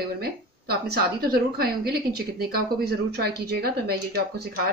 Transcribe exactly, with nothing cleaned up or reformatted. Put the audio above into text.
Flavour में। तो आपने सादी तो ज़रूर खाई होंगी, लेकिन चिकन टिक्का को भी ज़रूर ट्राई कीजिएगा। तो मैं ये जो आपको सिखा